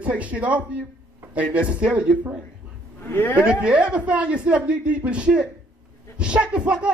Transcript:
Take shit off you ain't necessarily your friend. Yeah. And if you ever find yourself knee deep in shit, shut the fuck up.